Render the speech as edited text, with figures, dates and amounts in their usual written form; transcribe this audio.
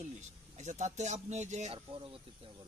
40। আচ্ছা, তাতে আপনি যে তার পরবর্তীতে আবার।